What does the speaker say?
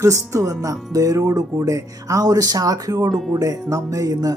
ക്രിസ്തു എന്ന വേരോടുകൂടെ, ആ ഒരു ശാഖയോടുകൂടെ നമ്മെ ഇന്ന്